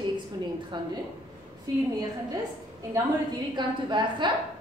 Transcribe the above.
Eksponent gaan doen. 4 negendes, en dan moet dit hierdie kant toe weggaan.